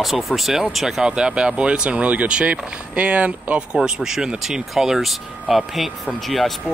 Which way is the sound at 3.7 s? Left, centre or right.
Centre.